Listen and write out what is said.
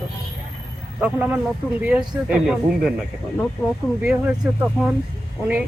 তখন আমার নতুন বিয়ে হয়েছে, তখন নতুন বিয়ে হয়েছে, তখন উনি।